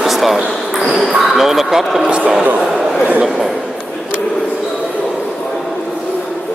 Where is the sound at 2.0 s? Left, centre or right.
Right.